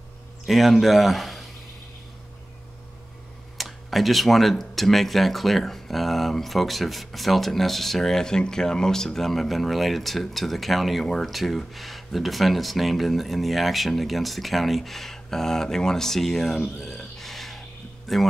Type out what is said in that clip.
And I just wanted to make that clear. Folks have felt it necessary. I think most of them have been related to the county or to the defendants named in the action against the county. They want to see.